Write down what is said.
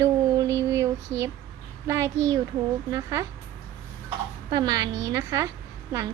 ดูรีวิวคลิปได้ที่ YouTube นะคะ ประมาณนี้นะคะ หลัง